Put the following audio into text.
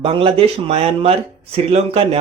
Bangladesh, Myanmar, Sri Lanka,